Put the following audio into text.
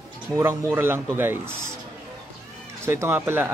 Murang-mura lang to guys. So ito nga pala.